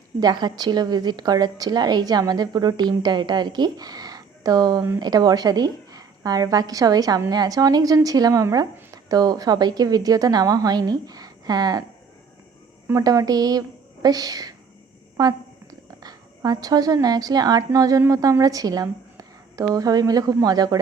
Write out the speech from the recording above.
দেখাচ্ছিলো, ভিজিট করাচ্ছিলো। আর এই যে আমাদের পুরো টিমটা এটা আর কি। তো এটা বর্ষাদি, আর বাকি সবাই সামনে আছে। অনেকজন ছিলাম আমরা, তো সবাইকে ভিডিওতে নেওয়া হয়নি। হ্যাঁ, মোটামুটি বেশ 5-6 জন না, অ্যাকচুয়ালি 8-9 জন মতো আমরা ছিলাম। তো সবাই মিলে খুব মজা করে।